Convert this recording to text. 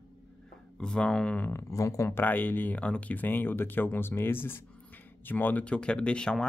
vão comprar ele ano que vem ou daqui a alguns meses, de modo que eu quero deixar um